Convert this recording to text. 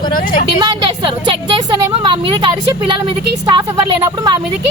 Demand చేస్తారు. Check చేస్తేనేమో మా మీదకి అరిచి పిల్లల మీదకి, స్టాఫ్ ఎవరు లేనప్పుడు మా మీదకి.